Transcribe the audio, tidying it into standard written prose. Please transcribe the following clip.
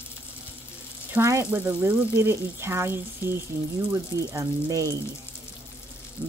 Try it with a little bit of Italian seasoning. You would be amazed.